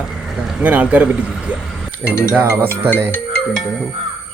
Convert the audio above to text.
അങ്ങനെ ആൾക്കാരെ പറ്റി ജീവിക്കുക. എന്താ അവസ്ഥ അല്ലേ?